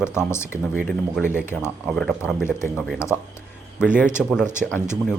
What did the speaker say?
താമസിക്കുന്ന വീടിന് മുകളിലേക്കാണ് അവരുടെ പറമ്പിലെ തെങ്ങ് വീണത്. വെള്ളിയാഴ്ച പുലർച്ചെ 5 മണിയോട്.